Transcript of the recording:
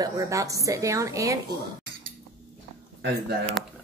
But we're about to sit down and eat. Edit that out.